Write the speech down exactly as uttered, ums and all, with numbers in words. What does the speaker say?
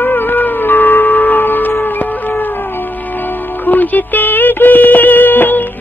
খুঁজতে গিয়ে।